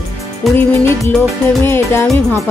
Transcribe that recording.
20 minute লো ফ্লেমে এটা আমি ভাপা।